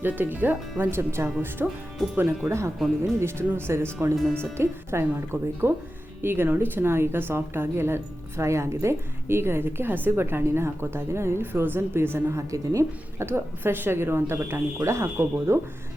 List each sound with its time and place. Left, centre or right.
0.0 s a woman's voice: right
13.2 s a woman's voice: right